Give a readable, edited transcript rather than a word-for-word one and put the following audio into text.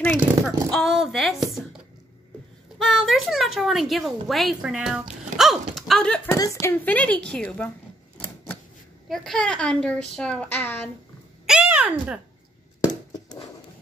Can I do for all this? Well, there isn't much I want to give away for now. Oh, I'll do it for this infinity cube. You're kind of under, so add. And!